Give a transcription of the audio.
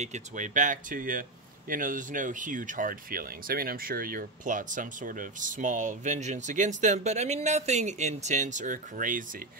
Its way back to you. You know, there's no huge hard feelings. I mean, I'm sure you'll plot some sort of small vengeance against them, but I mean, nothing intense or crazy.